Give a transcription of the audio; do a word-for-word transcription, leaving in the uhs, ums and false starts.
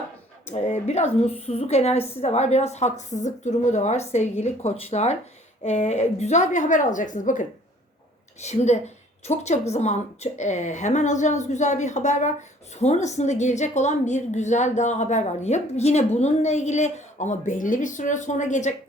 Ee, biraz mutsuzluk enerjisi de var. Biraz haksızlık durumu da var sevgili koçlar. Ee, güzel bir haber alacaksınız. Bakın şimdi çok çabuk zaman e, hemen alacağınız güzel bir haber var. Sonrasında gelecek olan bir güzel daha haber var. Ya yine bununla ilgili ama belli bir süre sonra gelecek.